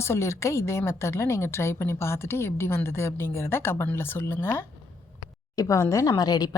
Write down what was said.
சொல்லியிருக்கேன் இதே மெத்தடில் நீங்கள் ட்ரை பண்ணி பார்த்துட்டு எப்படி வந்தது அப்படிங்கிறத கமெண்டில் சொல்லுங்கள். இப்போ வந்து நம்ம ரெடி.